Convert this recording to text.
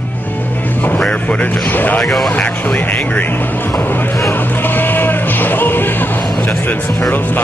Rare footage of Daigo actually angry. Justin's turtle.